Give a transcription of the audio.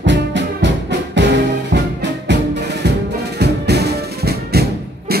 (no speech)